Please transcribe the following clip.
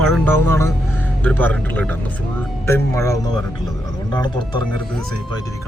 മഴ ഉണ്ടാവുന്നതാണ് ഇവർ പറഞ്ഞിട്ടുള്ളത് കേട്ടോ. അന്ന് ഫുൾ ടൈം മഴ ആവുന്ന പറഞ്ഞിട്ടുള്ളത്. അതുകൊണ്ടാണ് പുറത്തിറങ്ങരുത്, സേഫ് ആയിട്ടിരിക്കണം.